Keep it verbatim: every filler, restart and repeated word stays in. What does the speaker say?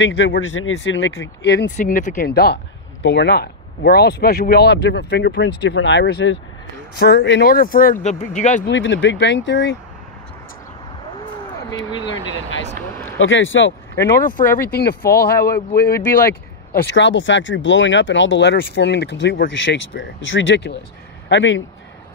Think that we're just an insignificant, insignificant dot, but we're not. We're all special. We all have different fingerprints, different irises. For in order for the, do you guys believe in the Big Bang Theory? I mean, we learned it in high school. Okay, so in order for everything to fall, how it, it would be like a Scrabble factory blowing up and all the letters forming the complete work of Shakespeare. It's ridiculous. I mean,